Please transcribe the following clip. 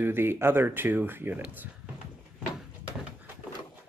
The other two units.